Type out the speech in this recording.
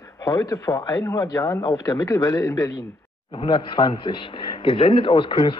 Heute vor 100 Jahren auf der Mittelwelle in Berlin. 120. Gesendet aus Königs.